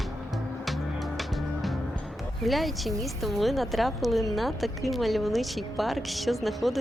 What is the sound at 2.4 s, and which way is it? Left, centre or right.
A woman's voice, centre.